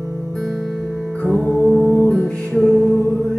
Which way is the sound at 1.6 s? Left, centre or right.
Centre.